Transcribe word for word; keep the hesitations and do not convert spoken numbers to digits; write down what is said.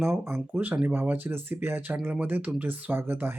नाव अंकुश आणि भावाची रेसिपी या चॅनलमध्ये तुमचे स्वागत आहे.